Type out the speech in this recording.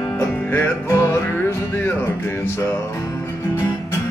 At the headwaters of the Arkansas.